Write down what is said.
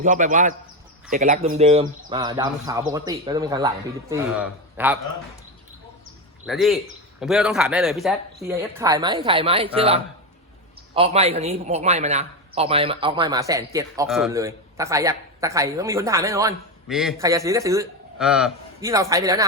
ชอบแบบว่าเอกลักษณ์เดิมๆดำขาวปกติก็จะมีคันหลังP14 นะครับ แล้วที่เพื่อนๆต้องถามได้เลยพี่แซค CIS ขายไหมขายไหมใช่ป่ะ ออกใหม่คันนี้ผมออกใหม่มานะ ออกใหม่มา170,000ออกศูนย์เลย ถ้าใครอยากถ้าใครต้องมีคนถามแน่นอน มี ใครจะซื้อก็ซื้อ เออ ที่เราใช้ไปแล้วนะ